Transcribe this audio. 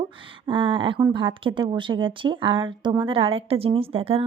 এখন ভাত খেতে বসে গেছি। আর তোমাদের আর একটা জিনিস দেখানো।